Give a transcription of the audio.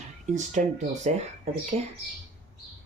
Instant dosa. ಅದಕ್ಕೆ.